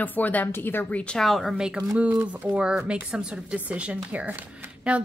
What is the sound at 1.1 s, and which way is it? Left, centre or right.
Speech, centre.